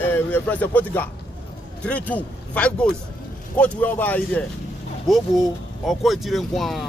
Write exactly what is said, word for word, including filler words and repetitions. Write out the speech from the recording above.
Ɛɛ yɛfrɛ sɛ Portugal three two, five goals. Coach wei ɔbaa yi deɛ, bobo ɔkɔ akyire nko ara.